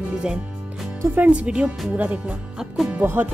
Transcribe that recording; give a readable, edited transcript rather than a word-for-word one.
Design. तो friends, video पूरा देखना, आपको बहुत।